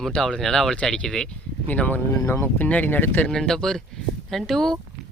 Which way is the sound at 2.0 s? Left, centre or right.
Left.